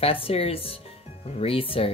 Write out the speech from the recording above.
Professor's Research.